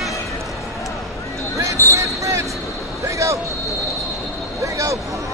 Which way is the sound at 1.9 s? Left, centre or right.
Right.